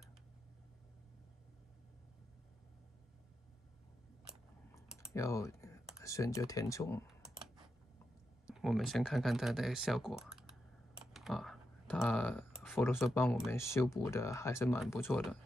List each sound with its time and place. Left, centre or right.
5.1 s speech: centre
7.1 s computer keyboard: centre
8.5 s speech: centre
11.1 s a sound: centre
13.1 s speech: centre